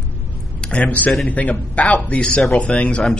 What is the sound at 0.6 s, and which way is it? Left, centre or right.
A man's voice, centre.